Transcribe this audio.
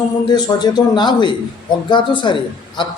সম্বন্ধে সচেতন না হয়ে অজ্ঞাতসারে।